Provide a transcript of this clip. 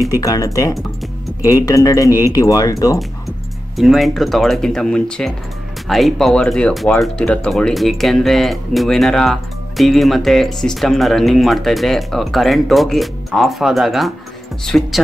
ರೀತಿ ಕಾಣುತ್ತೆ. 880 ವಾಲ್ಟು. ಇನ್ವರ್ಟ್ರು ತೊಗೊಳಕ್ಕಿಂತ ಮುಂಚೆ ಹೈ ಪವರ್ದು ವಾಲ್ಟ್ ಇರೋದು ತೊಗೊಳ್ಳಿ. ಏಕೆಂದರೆ ನೀವೇನಾರ TV ಮತ್ತು ಸಿಸ್ಟಮ್ನ ರನ್ನಿಂಗ್ ಮಾಡ್ತಾಯಿದ್ರೆ ಕರೆಂಟ್ ಹೋಗಿ ಆಫ್ ಆದಾಗ ಸ್ವಿಚ್.